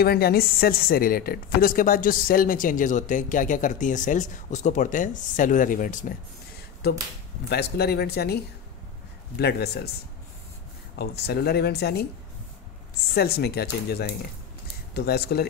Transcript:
Event यानी sales से related. फिर उसके बाद जो सेल में चेंजेस होते हैं, क्या क्या करती हैं सेल्स, उसको पढ़ते हैं सेलुलर इवेंट्स में। तो वैस्कुलर इवेंट्स यानी ब्लड वेसल्स और सेलुलर इवेंट्स यानी सेल्स में क्या चेंजेस आएंगे। तो वैस्कुलर।